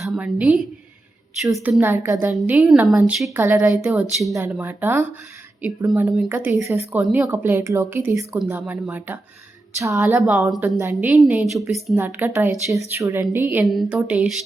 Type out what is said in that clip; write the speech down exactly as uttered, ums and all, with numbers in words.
అండి. చూస్తున్నారు కదండి, నా మంచి కలర్ అయితే వచ్చిందనమాట. ఇప్పుడు మనం ఇంకా తీసేసుకొని ఒక ప్లేట్లోకి తీసుకుందాం అనమాట. చాలా బాగుంటుందండి. నేను చూపిస్తున్నట్టుగా ట్రై చేసి చూడండి, ఎంతో టేస్ట్.